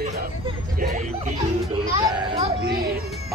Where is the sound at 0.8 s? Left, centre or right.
Right.